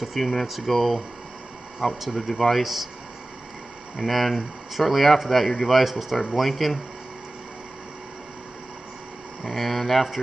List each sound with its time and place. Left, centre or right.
0.0 s speech: centre
3.9 s speech: centre
5.9 s speech: centre
9.4 s speech: centre